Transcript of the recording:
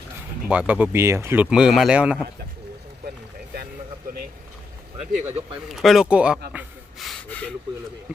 บอยบับเบิลบีหลุดมือมาแล้วนะครับ จากอู่ช่างเปิ้ลแสงจันทร์นะครับตัวนี้ วันนั้นพี่ก็ยกไปไม่ใช่ เฮ้ยโลโก้ออก เจอลูกปืนเลยพี่